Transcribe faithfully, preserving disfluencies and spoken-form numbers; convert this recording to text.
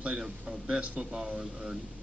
Play their uh, best football or, or.